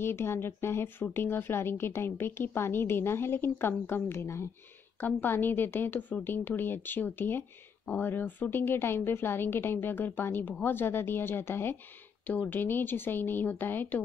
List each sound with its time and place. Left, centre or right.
0.0 s a woman's voice: left